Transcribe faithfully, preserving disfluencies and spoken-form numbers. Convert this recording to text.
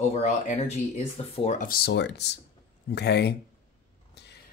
Overall energy is the Four of Swords, okay?